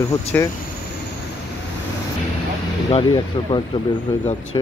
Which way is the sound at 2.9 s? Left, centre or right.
Left.